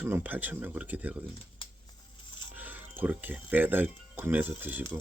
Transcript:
명, 8,000명 그렇게 되거든요. 그렇게 매달 구매해서 드시고.